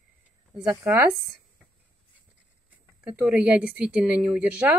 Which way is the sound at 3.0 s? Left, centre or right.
Centre.